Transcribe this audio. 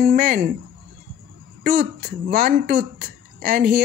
Men, tooth, one tooth, and here.